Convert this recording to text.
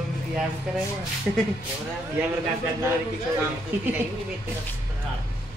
या करे या मेरे काका की छोरी।